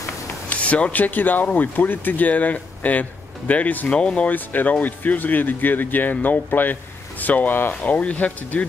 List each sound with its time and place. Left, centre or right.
0.5 s speech: left
7.8 s speech: left